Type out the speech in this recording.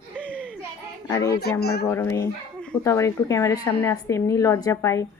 আর এই যে আমার বড় মেয়ে, ও তো আবার একটু ক্যামেরার সামনে আসতে এমনি লজ্জা পায়।